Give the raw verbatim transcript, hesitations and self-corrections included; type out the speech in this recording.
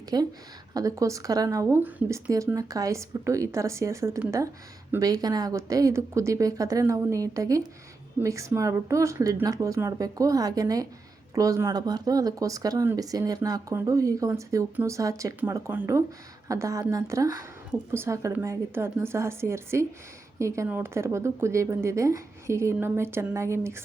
ಅದಕ್ಕೋಸ್ಕರ ನಾವು ಬಿಸಿನೀರನ್ನ ಕಾಯಿಸ್ಬಿಟ್ಟು ಈ ಥರ ಸೇರಿಸೋದ್ರಿಂದ ಬೇಗನೆ ಆಗುತ್ತೆ. ಇದು ಕುದಿಬೇಕಾದ್ರೆ ನಾವು ನೀಟಾಗಿ ಮಿಕ್ಸ್ ಮಾಡಿಬಿಟ್ಟು ಲಿಡ್ನ ಕ್ಲೋಸ್ ಮಾಡಬೇಕು, ಹಾಗೆಯೇ ಕ್ಲೋಸ್ ಮಾಡಬಾರ್ದು. ಅದಕ್ಕೋಸ್ಕರ ನಾನು ಬಿಸಿ ನೀರನ್ನ ಹಾಕ್ಕೊಂಡು ಈಗ ಒಂದು ಸತಿ ಉಪ್ಪನ್ನು ಸಹ ಚೆಕ್ ಮಾಡಿಕೊಂಡು ಅದಾದ ನಂತರ ಉಪ್ಪು ಸಹ ಕಡಿಮೆ ಆಗಿತ್ತು, ಅದನ್ನು ಸಹ ಸೇರಿಸಿ ಈಗ ನೋಡ್ತಾ ಇರ್ಬೋದು ಕುದಿ ಬಂದಿದೆ. ಈಗ ಇನ್ನೊಮ್ಮೆ ಚೆನ್ನಾಗಿ ಮಿಕ್ಸ್.